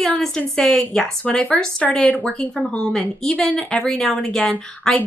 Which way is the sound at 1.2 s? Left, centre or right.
Left.